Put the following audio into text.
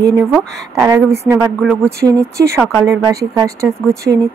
নেব। তার আগে বিছানাপাটগুলো গুছিয়ে নিচ্ছি, সকালের বাসি কাজ টাজ গুছিয়ে নিচ্ছি।